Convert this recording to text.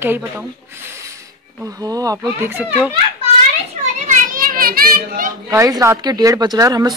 क्या ही बताऊं। ओहो, आप लोग देख सकते हो गाइस, रात के 1:30 बज रहा है और हमें।